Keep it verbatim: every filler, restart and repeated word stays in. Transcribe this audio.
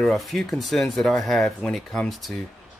There are a few concerns that I have when it comes to